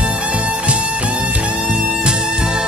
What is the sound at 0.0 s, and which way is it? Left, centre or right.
Music, right.